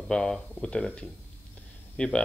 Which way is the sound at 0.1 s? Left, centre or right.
Centre.